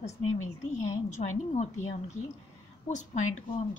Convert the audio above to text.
आपस में मिलती हैं, ज्वाइनिंग होती है उनकी, उस पॉइंट को हम।